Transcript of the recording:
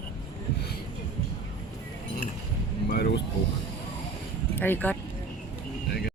Meget ost på. Er det godt? Det er.